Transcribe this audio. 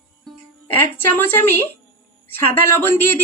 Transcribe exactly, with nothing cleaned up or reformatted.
এক চামচ আমি সাদা লবণ দিয়ে।